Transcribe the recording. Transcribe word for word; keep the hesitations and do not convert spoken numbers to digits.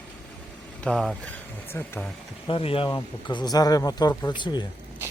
Так, оце так. Тепер я вам покажу. Зараз мотор працює.